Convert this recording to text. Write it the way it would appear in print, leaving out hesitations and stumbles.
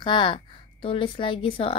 Tulis lagi soal.